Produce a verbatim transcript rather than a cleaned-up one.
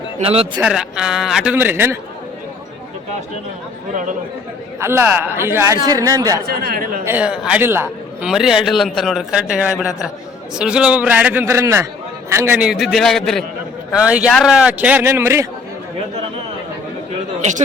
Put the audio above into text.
ನಲ್ವತ್ತು ಸಾವಿರ. ಆಟದ ಮರಿ ನೇನು? ಅಲ್ಲ, ಈಗ ಆಡ್ಸಿರಿ ನಂದ? ಆಡಿಲ್ಲ, ಮರಿ ಆಡಿಲ್ಲ ಅಂತ ನೋಡ್ರಿ. ಕರೆಕ್ಟ್ ಹೇಳ ಬಿಡತ್ರ. ಸುಳ್ ಸುಳ್ಳು ಒಬ್ಬೊಬ್ರು ಆಡೈತಂತಾರನ್ನ ಹಂಗ ನೀವು ಇದ್ದಿದ್ದು ಹೇಳಾಕತ್ತೀರಿ. ಈಗ ಯಾರ ಕೇಳ್ಯಾರ ನೇನು ಮರಿ? ಎಷ್ಟು?